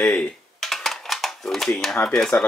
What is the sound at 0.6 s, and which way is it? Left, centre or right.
Dishes, centre.